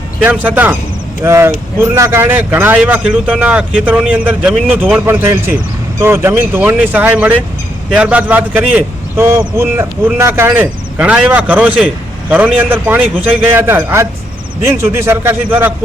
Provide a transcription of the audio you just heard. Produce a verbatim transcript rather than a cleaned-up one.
તેમ છતાં અ, પૂરના કારણે ઘણા એવા ખેડૂતોના ખેતરોની અંદર જમીનનું ધોવાણ પણ થયેલ છે, તો જમીન ધોવાણની સહાય મળે. ત્યારબાદ વાત કરીએ તો પૂર પૂરના કારણે ઘણા એવા ઘરો છે, ઘરોની અંદર પાણી ઘૂસાઈ ગયા હતા. આજ દિન સુધી સરકારશ્રી દ્વારા.